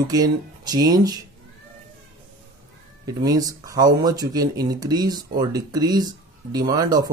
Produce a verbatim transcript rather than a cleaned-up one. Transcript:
You can change. It means how much you can increase or decrease demand of.